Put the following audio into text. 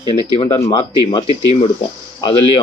எனக்கு இவன்டான்னு மாற்றி மாற்றி டீம் எடுப்போம். அதுலேயும்.